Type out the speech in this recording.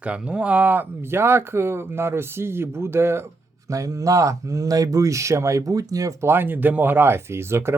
Ну а як на Росії буде на найближче майбутнє в плані демографії, зокрема?